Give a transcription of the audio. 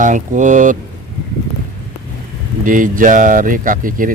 Nyangkut di jari kaki kiri.